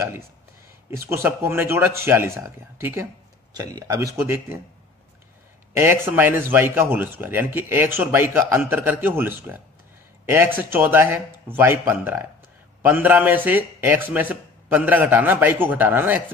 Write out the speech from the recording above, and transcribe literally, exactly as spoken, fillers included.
छियालीस, इसको सबको हमने जोड़ा छियालीस आ गया, ठीक है। चलिए अब इसको देखते हैं, x minus Y का होल स्क्वायर, यानी कि x और y का अंतर करके whole square. x चौदह है, y पंद्रह है, पंद्रह में से x में से पंद्रह घटाना, y को घटाना ना, x।